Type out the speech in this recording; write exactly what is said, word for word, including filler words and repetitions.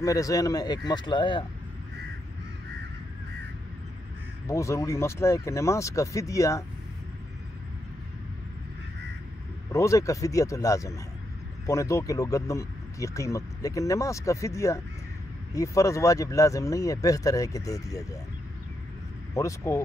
मेरे ज़हन में एक मसला आया, बहुत ज़रूरी मसला है कि नमाज का फ़िदिया, रोज़े का फ़िदिया तो लाज़िम है, पौने दो किलो गंदम की कीमत, लेकिन नमाज का फ़िदिया ये फ़र्ज़ वाजिब लाज़िम नहीं है, बेहतर है कि दे दिया जाए। और इसको।